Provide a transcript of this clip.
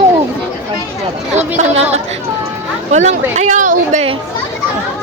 Ube na po. Walang, ay, oo, ube.